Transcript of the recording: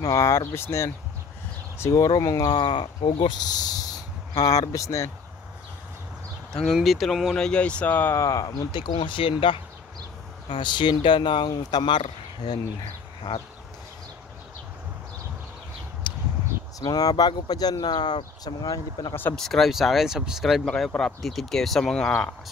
Ma-harvest na yan. Siguro mga August ha-harvest na yan. Hanggang dito lang muna guys sa munti kong hacienda. Hacienda ng Tamar. Ayan. At sa mga bago pa dyan, na sa mga hindi pa nakasubscribe sa akin, subscribe na kayo para updated kayo sa mga